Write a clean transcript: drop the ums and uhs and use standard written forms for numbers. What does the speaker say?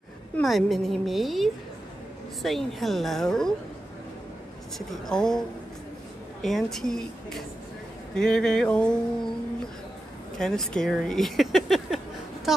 My mini-me saying hello to the old antique, very, very old, kind of scary.